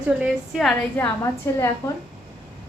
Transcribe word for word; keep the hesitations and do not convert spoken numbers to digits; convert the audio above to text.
চলে এসেছি। আর এই যে আমার ছেলে এখন।